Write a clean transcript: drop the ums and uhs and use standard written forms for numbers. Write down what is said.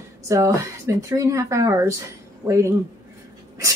So it's been 3.5 hours waiting.